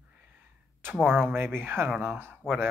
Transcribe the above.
Tomorrow maybe, I don't know, whatever.